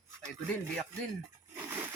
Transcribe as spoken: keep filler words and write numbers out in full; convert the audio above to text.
Ay, ito din, biak din.